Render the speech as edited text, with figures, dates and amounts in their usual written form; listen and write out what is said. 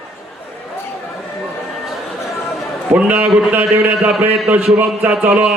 पुन्हा घुटना ठेवण्याचा प्रयत्न शुभमचा चालू.